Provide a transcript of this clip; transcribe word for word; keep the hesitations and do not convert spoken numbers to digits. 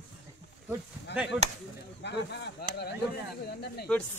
Good. Good. Good.